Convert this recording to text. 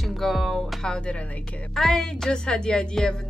Go, how did I like it? I just had the idea of